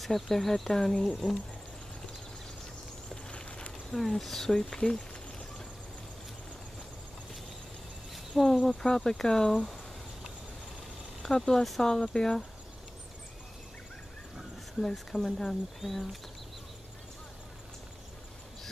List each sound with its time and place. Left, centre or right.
0.0 s speech: centre
3.3 s a sound: centre
3.9 s speech: centre
8.1 s a sound: centre
8.6 s speech: centre
11.2 s speech: centre
14.8 s speech: centre